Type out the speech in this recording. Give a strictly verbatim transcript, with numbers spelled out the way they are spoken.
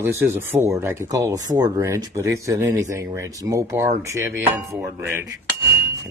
This is a Ford. I could call it a Ford wrench, but it's an anything wrench. Mopar, Chevy, and Ford wrench.